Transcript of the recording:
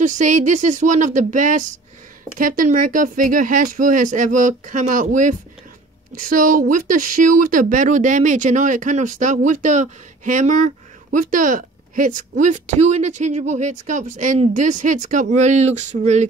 To say this is one of the best Captain America figure Hasbro has ever come out with. So with the shield, with the battle damage and all that kind of stuff, with the hammer, with the hits, with two interchangeable head sculpts, and this head sculpt really looks really